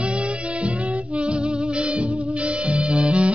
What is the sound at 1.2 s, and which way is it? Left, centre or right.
Music, right.